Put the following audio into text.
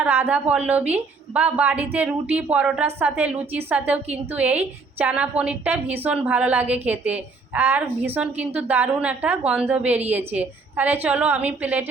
রাধা পল্লবী বা বাড়িতে রুটি পরোটার সাথে লুচির সাথেও কিন্তু এই চানা পনিরটা ভীষণ ভালো লাগে খেতে, আর ভীষণ কিন্তু দারুণ একটা গন্ধ বেরিয়েছে। তাহলে চলো আমি প্লেটে।